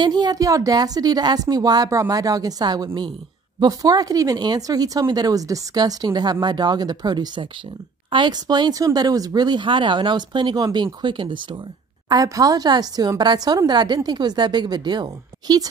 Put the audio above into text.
Then he had the audacity to ask me why I brought my dog inside with me. Before I could even answer, he told me that it was disgusting to have my dog in the produce section. I explained to him that it was really hot out and I was planning on being quick in the store. I apologized to him, but I told him that I didn't think it was that big of a deal. He